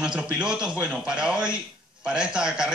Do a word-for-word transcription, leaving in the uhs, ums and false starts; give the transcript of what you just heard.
Nuestros pilotos, bueno, para hoy, para esta carrera.